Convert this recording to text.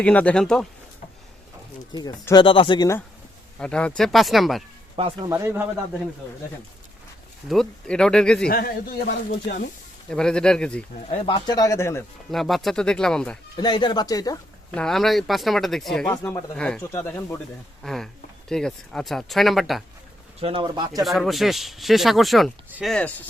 কিনা দেখেন তো। ঠিক আছে। ছয় দাঁত আছে কিনা? এটা হচ্ছে 5 নাম্বার। 5 নাম্বার, এইভাবে দাঁত দেখে নিতে হবে, দেখেন। দুধ এটাও 1.5 কেজি? হ্যাঁ, এই তো এবারে বলছি আমি। এবারে যে 1.5 কেজি। হ্যাঁ, এই বাচ্চাটা আগে দেখেন এর। না, বাচ্চা তো দেখলাম আমরা। না, এটার বাচ্চা এটা। না, আমরা এই 5 নাম্বারটা দেখছি আগে। 5 নাম্বারটা দেখেন, চোচা দেখেন, বডি দেখেন। হ্যাঁ, ঠিক আছে। আচ্ছা, 6 নাম্বারটা। 6 নাম্বার বাচ্চাটা। সর্বশেষ, শেষ আকর্ষণ। শেষ।